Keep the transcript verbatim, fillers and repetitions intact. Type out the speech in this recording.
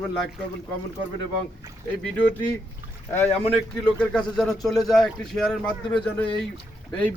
Like করবেন, comment করবেন এবং এই ভিডিওটি আহ, এমন একটি লোকের কাছে যেন চলে যায় একটি শেয়ারের মাধ্যমে, যেন এই এই।